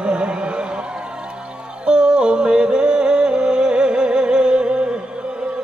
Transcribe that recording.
ओ मेरे।